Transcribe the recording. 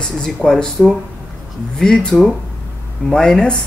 Is equals to V2 minus.